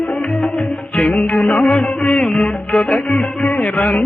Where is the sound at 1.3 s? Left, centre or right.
Left.